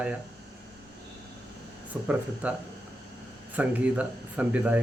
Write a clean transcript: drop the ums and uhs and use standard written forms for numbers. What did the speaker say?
സുപ്രസിദ്ധ സംഗീത സംവിധായകൻ.